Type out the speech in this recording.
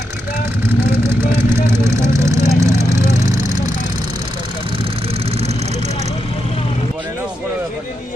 পরে না, কোনো ব্যাপার না।